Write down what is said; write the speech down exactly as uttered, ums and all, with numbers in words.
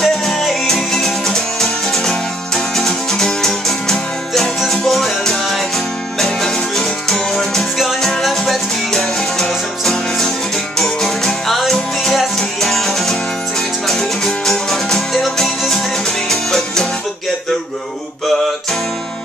Hey, there's this boy I like, met him at the food court. He's got hair like Gretzky and he does jumps on his skateboard. I hope he asks me out, take me to my favorite court. It'll be just him and me, but don't forget the robot.